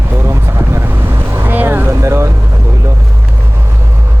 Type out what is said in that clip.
Turo mo sa camera. Ayun. Doon, doon, doon, sa dulo.